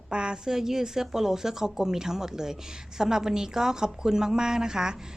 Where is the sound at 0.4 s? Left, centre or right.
Centre.